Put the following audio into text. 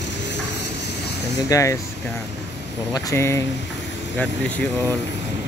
Thank you guys for watching. God bless you all.